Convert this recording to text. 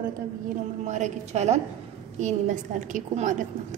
ብዬ ነው። ምን ማድረግ ይቻላል? ይህን ይመስላል ኬኩ ማለት ነው።